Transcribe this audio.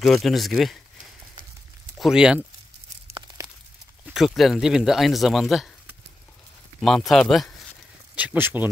Gördüğünüz gibi kuruyan köklerin dibinde aynı zamanda mantar da çıkmış bulunuyor.